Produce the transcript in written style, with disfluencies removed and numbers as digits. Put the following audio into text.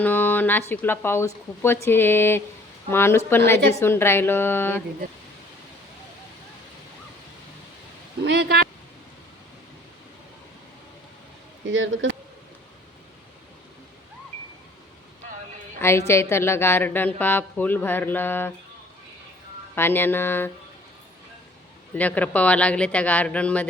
नाशिकला पाऊस खूपच आहे, माणूस पण नाही दिसून राहिलं. मी का त्याच्यावर कसं. आईच्या इथलं गार्डन पा, फुल भरलं पाण्यानं. लेकरं पवा लागले त्या गार्डनमध्ये.